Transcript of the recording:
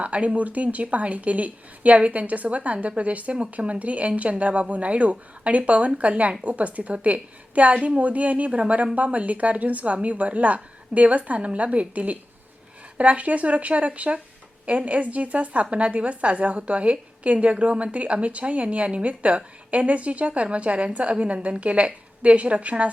आणि मूर्तींची पाहणी केली. यावेळी त्यांच्यासोबत आंध्र प्रदेशचे मुख्यमंत्री एन चंद्राबाबू नायडू आणि पवन कल्याण उपस्थित होते. त्याआधी मोदी यांनी भ्रमरंबा मल्लिकार्जुन स्वामी वरला देवस्थानमला भेट दिली. राष्ट्रीय सुरक्षा रक्षक एनएसजीचा स्थापना दिवस साजरा होतो आहे. केंद्रीय गृहमंत्री अमित शाह यांनी यानिमित्त एनएसजीच्या कर्मचाऱ्यांचं अभिनंदन केलंय. देशरक्षणा.